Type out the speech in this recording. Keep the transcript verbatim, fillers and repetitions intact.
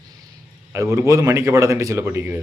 அது ஒருபோதும் மன்னிக்கப்படாது என்று சொல்லப்பட்டிருக்கிறது.